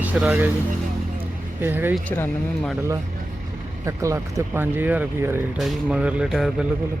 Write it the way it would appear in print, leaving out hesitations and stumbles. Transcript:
آئشر آ گیا جی۔ ایہہ ہیگا جی 94 ماڈل آ، 1,05,000 روپیہ ریٹ ہے جی۔ مگرلے ٹائر بالکل۔